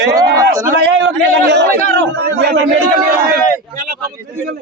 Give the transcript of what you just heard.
Medical.